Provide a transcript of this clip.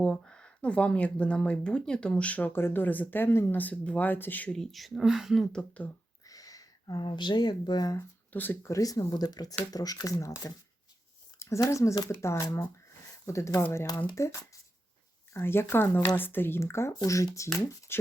Ну, вам якби на майбутнє, тому що коридори затемнень у нас відбуваються щорічно. Ну, тобто, вже якби досить корисно буде про це трошки знати. Зараз ми запитаємо, буде два варіанти. Яка нова сторінка у житті?